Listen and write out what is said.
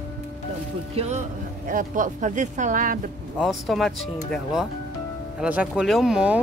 Então, porque eu fazer salada. Ó os tomatinhos dela, ó. Ela já colheu um monte.